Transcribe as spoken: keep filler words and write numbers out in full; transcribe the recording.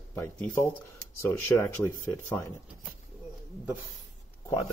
by default, so it should actually fit fine. The quad.